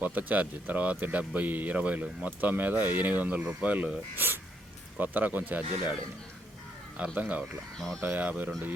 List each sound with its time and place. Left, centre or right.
0.0 s speech: right